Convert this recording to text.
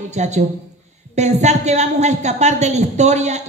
Muchachos, pensar que vamos a escapar de la historia.